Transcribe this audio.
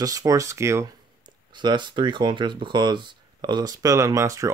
Just for scale. So that's 3 counters because that was a spell and mastery.